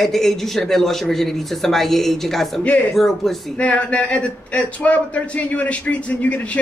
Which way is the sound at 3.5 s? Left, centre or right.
Centre.